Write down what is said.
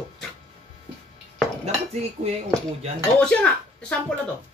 Dapat si Kuya yung upo dyan. Oo, siya nga. Sample na to.